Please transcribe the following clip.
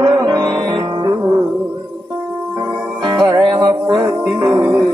Itu orang putih.